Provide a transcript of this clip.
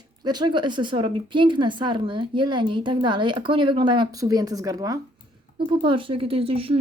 Dlaczego SSO robi piękne sarny, jelenie i tak dalej, a konie wyglądają jak psu wyjęte z gardła? No popatrzcie, jakie to jest.